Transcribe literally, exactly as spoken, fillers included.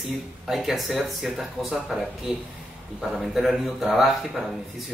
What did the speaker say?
Hay que hacer ciertas cosas para que el parlamentario andino trabaje para beneficio.